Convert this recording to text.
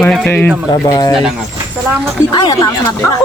Bye-bye. Salamat. Ay, natapos na.